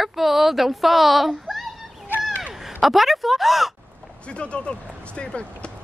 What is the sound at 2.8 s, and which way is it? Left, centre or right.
Speech, centre.